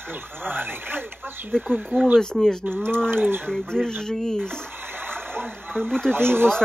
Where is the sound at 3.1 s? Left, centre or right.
Right.